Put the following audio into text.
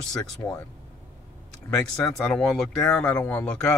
6-1. Makes sense? I don't want to look down. I don't want to look up.